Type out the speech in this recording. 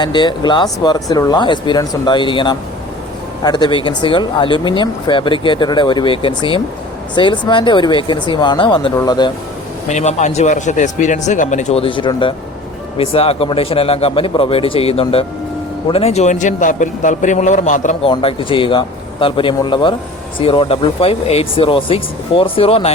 And glass വർക്ക്സിലുള്ള experience ഉണ്ടായിരിക്കണം. അടുത്ത വേക്കൻസികൾ അലൂമിനിയം ഫാബ്രിക്കേറ്ററുടെ ഒരു വേക്കൻസിയും സെയിൽസ്മാൻ്റെ ഒരു വേക്കൻസിയുമാണ് വന്നിട്ടുള്ളത്. മിനിമം 5 വർഷത്തെ എക്സ്പീരിയൻസ് കമ്പനി ചോദിച്ചിട്ടുണ്ട്. വിസ, അക്കോമഡേഷൻ എല്ലാം കമ്പനി പ്രൊവൈഡ് ചെയ്യുന്നുണ്ട്. ഉടനെ ജോയിൻ ചെയ്യാൻ താല്പര്യമുള്ളവർ മാത്രം കോൺടാക്റ്റ് ചെയ്യുക. താല്പര്യമുള്ളവർ 05580640.